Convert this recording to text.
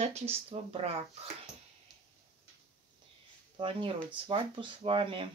Обязательство, брак. Планирует свадьбу с вами.